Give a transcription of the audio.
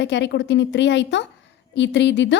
Carry ಕೊಡ್ತೀನಿ, 3 ಆಯಿತು. ಈ 3 ಇದ್ದಿದ್ದು.